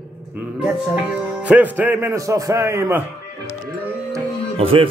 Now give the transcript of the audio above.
15 minutes of fame.